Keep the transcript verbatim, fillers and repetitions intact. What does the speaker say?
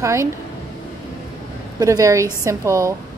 Kind, but a very simple.